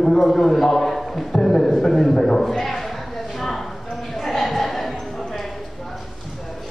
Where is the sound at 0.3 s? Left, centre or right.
Centre.